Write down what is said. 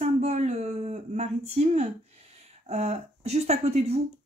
Symbole maritime. Juste à côté de vous,